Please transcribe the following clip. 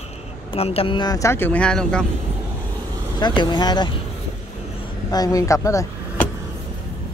506 triệu 12 luôn con. 6 triệu 12 đây. Đây nguyên cặp đó đây.